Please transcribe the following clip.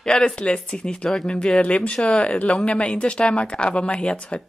Ja, das lässt sich nicht leugnen. Wir leben schon lange nicht mehr in der Steiermark, aber mein Herz halt.